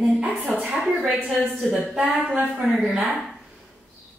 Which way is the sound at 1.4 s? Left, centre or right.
Centre.